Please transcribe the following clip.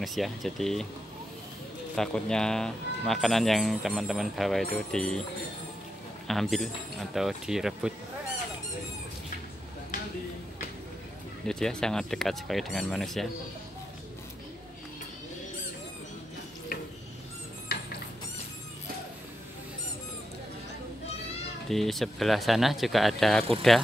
Manusia, jadi takutnya makanan yang teman-teman bawa itu diambil atau direbut. Jadi dia sangat dekat sekali dengan manusia. Di sebelah sana juga ada kuda.